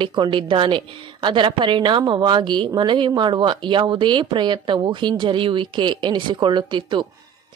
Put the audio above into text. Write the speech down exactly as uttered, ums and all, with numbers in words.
ಮಾಡಿಕೊಂಡಿದ್ದಾನೆ. ಅದರ ಪರಿಣಾಮವಾಗಿ ಮನವಿ ಮಾಡುವ ಯಾವುದೇ ಪ್ರಯತ್ನವೂ ಹಿಂಜರಿಯುವಿಕೆ ಎನಿಸಿಕೊಳ್ಳುತ್ತಿತ್ತು.